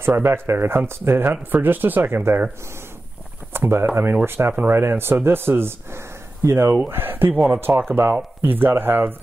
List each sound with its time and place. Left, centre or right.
0.0 s speech: right
1.3 s speech: right
3.5 s speech: right
6.9 s speech: right